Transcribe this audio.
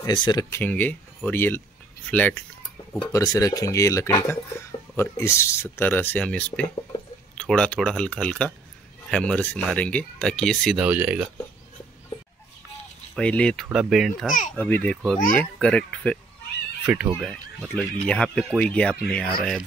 ऐसे रखेंगे और ये फ्लैट ऊपर से रखेंगे ये लकड़ी का, और इस तरह से हम इस पर थोड़ा थोड़ा हल्का हल्का हैमर से मारेंगे ताकि ये सीधा हो जाएगा। पहले थोड़ा बेंड था, अभी देखो अभी ये करेक्ट फिट हो गया है, मतलब यहाँ पे कोई गैप नहीं आ रहा है।